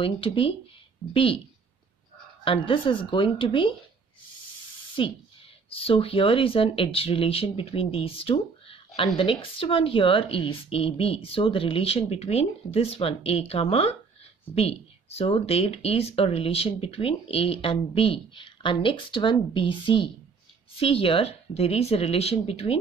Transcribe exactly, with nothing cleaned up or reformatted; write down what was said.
Going to be B and this is going to be C. So here is an edge relation between these two, and the next one here is A B. So the relation between this one A comma B. So there is a relation between A and B, and next one B C. See here, there is a relation between